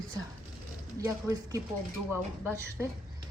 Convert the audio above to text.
Як листки пообдував, бачите?